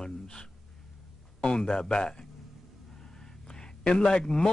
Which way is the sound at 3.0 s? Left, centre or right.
Centre.